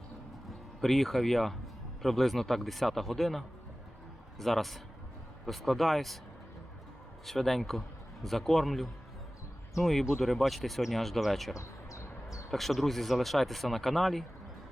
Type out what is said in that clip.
Приїхав я приблизно так 10 година. Зараз розкладаюсь, швиденько закормлю. Ну і буду рибачити сьогодні аж до вечора. Так що, друзі, залишайтеся на каналі.